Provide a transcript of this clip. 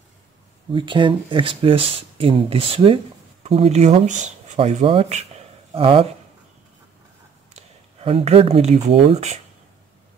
We can express in this way: 2 milliohms 5 watt or 100 millivolt.